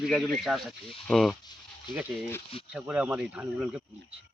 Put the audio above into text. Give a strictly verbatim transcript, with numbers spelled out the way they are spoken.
বিঘা জমি চাষ আছে। হুম। ঠিক আছে, ইচ্ছা করে আমার এই ধানগুলোকে পুড়িয়েছে।